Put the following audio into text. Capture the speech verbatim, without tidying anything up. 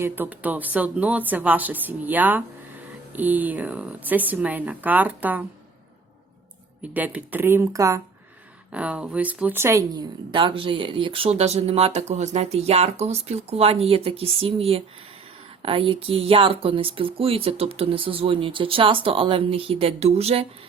Тобто, все одно це ваша сім'я, і е, це сімейна карта, йде підтримка. Е, Ви сплочені. Так же, якщо навіть нема такого, знаєте, яркого спілкування, є такі сім'ї, е, які ярко не спілкуються, тобто не созвонюються часто, але в них йде дуже.